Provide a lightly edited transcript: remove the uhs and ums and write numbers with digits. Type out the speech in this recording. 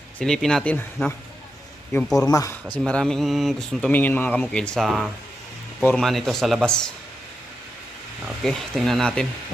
Silipin natin, no, yung porma kasi maraming gustong tumingin, mga kamukil, sa porma nito sa labas. Okay, tingnan natin.